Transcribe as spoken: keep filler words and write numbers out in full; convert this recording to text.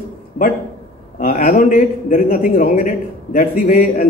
But uh, as on date, there is nothing wrong in it. That's the way and.